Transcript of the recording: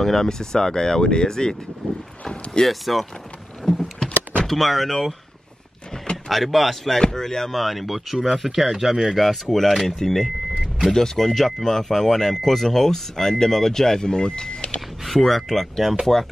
In Mississauga, yeah, with you see it? Yes, so tomorrow now, at the boss flight early morning, but through me have to carry Jamir go to school and anything there. I just gonna drop him off at one of him cousin house and then I go drive him out 4 o'clock. Yeah, 4 o'clock.